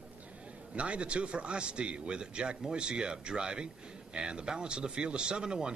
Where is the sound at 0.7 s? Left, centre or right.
Right.